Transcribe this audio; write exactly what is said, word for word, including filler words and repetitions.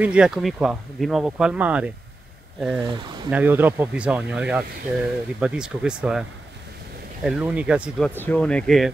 Quindi eccomi qua, di nuovo qua al mare, eh, ne avevo troppo bisogno, ragazzi, eh, ribadisco, questa è, è l'unica situazione che